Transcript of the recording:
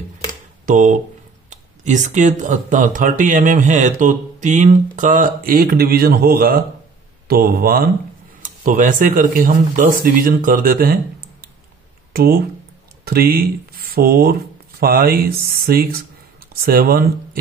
तो इसके 30 mm है तो 3 का एक डिवीजन होगा तो 1, तो वैसे करके हम 10 डिवीजन कर देते हैं। 2 3 4 5 6 7।